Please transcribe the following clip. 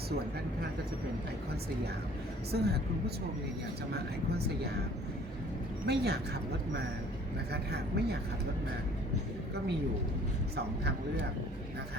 ส่วนด้านข้างก็จะเป็นไอคอนสยาม ซึ่งหากคุณผู้ชมเนี่ยอยากจะมาไอคอนสยาม ไม่อยากขับรถมานะคะหากไม่อยากขับรถมา ก็มีอยู่ 2 ทางเลือกนะคะ